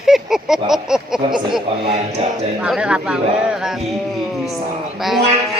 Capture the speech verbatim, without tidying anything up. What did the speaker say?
บัตรคอนเสิร์ตออนไลน์จากใจหนึ่งที่ว่า อี พี ที่สาม ไป มวน